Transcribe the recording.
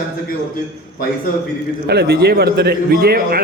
ഒക്കെ കുറച്ച് പൈസ പിരിവിട്ട്. അല്ല, വിജയ് ബർത്ത്ഡേ, വിജയ്.